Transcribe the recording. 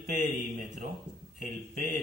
Perímetro.